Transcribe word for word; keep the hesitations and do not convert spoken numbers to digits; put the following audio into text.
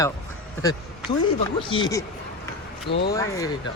ทุยบักกูขี่ โอ้ย